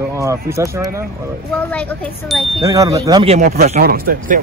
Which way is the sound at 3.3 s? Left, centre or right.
Right.